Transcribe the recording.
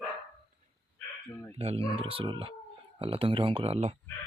লাল রসুলুল্লাহ। আল্লাহ তুমি রহম করো আল্লাহ।